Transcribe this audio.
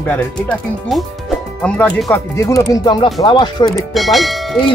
Barrel. এটা কিন্তু আমরা যেগুলো কিন্তু আমরা ফ্লাওয়ার শোয়ে দেখতে পাই, এই।